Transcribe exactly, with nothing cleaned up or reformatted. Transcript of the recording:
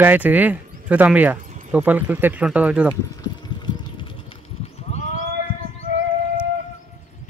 Guys ఇది చూద్దాం ఇక లోపలికి వెళ్తే ఎట్లుంటుందో చూద్దాం.